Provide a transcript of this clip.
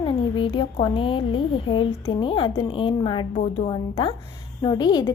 ನಾನು ಈ ವಿಡಿಯೋ ಕೊನೆಯಲ್ಲಿ ಹೇಳ್ತೀನಿ ಅದನ್ನು ಏನು ಮಾಡ್ಬೋದು ಅಂತ. ನೋಡಿ, ಇದಕ್ಕೆ.